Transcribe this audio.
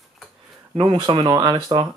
Normal summon our Aleister.